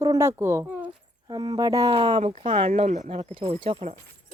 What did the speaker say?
ഉണ്ടാക്കുവോ? അമ്പടാ, നമുക്ക് കാണണമെന്ന് നടക്ക് ചോദിച്ചു നോക്കണം.